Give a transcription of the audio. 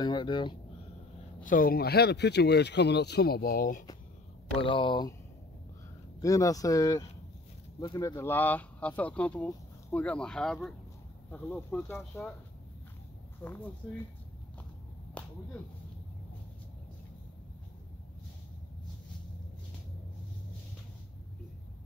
Right there. So I had a pitching wedge coming up to my ball, but then I said, looking at the lie, I felt comfortable when I got my hybrid, like a little punch out shot. So we're gonna see what we do.